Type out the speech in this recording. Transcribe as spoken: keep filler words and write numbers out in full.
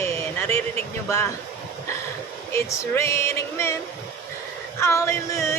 Naririnig nyo ba? It's raining men. Hallelujah.